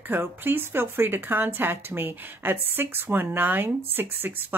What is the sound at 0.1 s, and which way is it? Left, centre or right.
Speech, right.